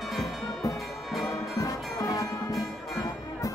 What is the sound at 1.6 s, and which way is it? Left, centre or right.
Music, left.